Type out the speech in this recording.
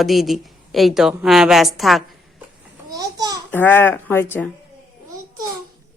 দিদি, এই তো, হ্যাঁ ব্যাস থাক, হ্যাঁ হয়েছে।